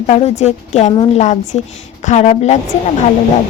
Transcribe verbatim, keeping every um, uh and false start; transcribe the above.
পারো যে কেমন লাগছে, খারাপ লাগছে না ভালো লাগছে।